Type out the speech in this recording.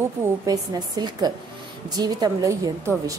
ఊపు ఊపేసిన సిల్క్ జీవితంలో ఎంతో విష.